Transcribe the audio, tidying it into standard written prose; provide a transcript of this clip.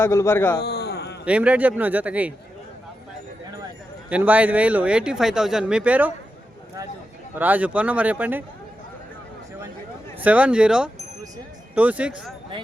గుల్బర్గా. ఏం రేట్ చెప్పినావు జతకి? 85,000, 85,000. మీ పేరు? రాజు. ఫోన్ నెంబర్ చెప్పండి. 7026.